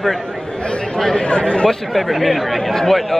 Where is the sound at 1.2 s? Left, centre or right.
Left.